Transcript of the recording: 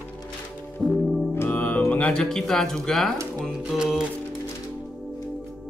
Mengajak kita juga untuk